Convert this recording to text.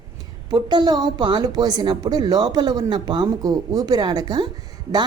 పుట్టలో పాలు పోసినప్పుడు లోపల ఉన్న పాముకు ఊపిరాడక.